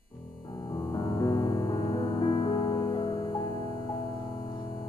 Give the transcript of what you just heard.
(no speech)